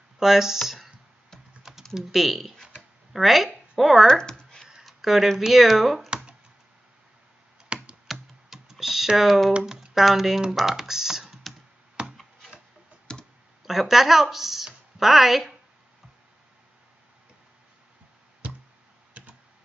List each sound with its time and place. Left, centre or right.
0.2 s speech: centre
2.0 s a woman's voice: centre
4.1 s a sound: centre
4.8 s a sound: centre
5.4 s speech: centre
7.7 s computer keyboard: right
8.1 s computer keyboard: centre
9.6 s speech: centre
12.0 s a sound: right
13.1 s clicking: left
13.7 s a woman's voice: centre